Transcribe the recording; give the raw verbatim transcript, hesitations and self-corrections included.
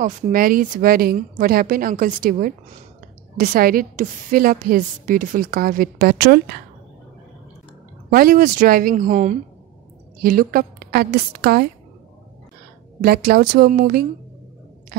Of Mary's wedding, what happened? Uncle Stewart decided to fill up his beautiful car with petrol. While he was driving home, he looked up at the sky. Black clouds were moving.